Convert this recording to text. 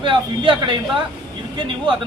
Of India ಕಡೆಯಿಂದ ಇದಕ್ಕೆ ನೀವು ಅದನ್ನ.